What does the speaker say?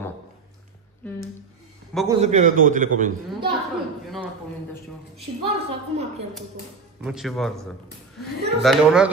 Bă, cum se pierde două telecomenzi? Da, eu n-am mai pomenit așa ceva. Și varză acum a pierdut-o. Nu, ce varză. Dar Leonardo.